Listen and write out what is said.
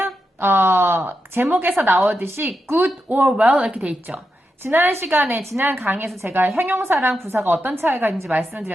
제목에서 나오듯이 good or well 이렇게 돼 있죠. 지난 시간에, 지난 강의에서 제가 형용사랑 부사가 어떤 차이가 있는지 말씀을 드렸.